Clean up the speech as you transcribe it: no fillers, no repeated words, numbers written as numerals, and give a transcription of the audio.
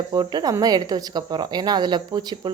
போட்டு நம்ம எடுத்து வச்சுக்க போகிறோம். ஏன்னா அதில் பூச்சி புழு.